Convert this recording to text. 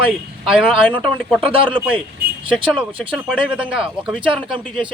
ఆయన ఉన్నటువంటి కుట్రదారులపై శిక్షలు పడే విధంగా ఒక విచారణ కమిటీ చేసి.